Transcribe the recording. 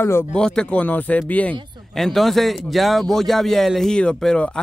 Vos te conoces bien. Entonces ya vos ya había elegido, pero.